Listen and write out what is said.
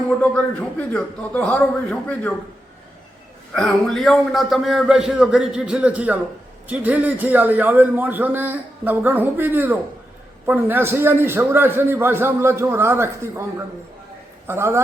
મોટો કરીને સોંપી દો તો સારો ભાઈ, સોંપી દો, હું લઈ આવું. ના, તમે બેસી દો ઘરે, ચીઠી લખી આલો. ચીઠી લીખી આલી, આવેલ માણસોને નવઘણ સોંપી દીધો. પણ નેસૈયાની સૌરાષ્ટ્રની ભાષામાં લખ્યું, રા રખતી કામ કરવું. રાધા.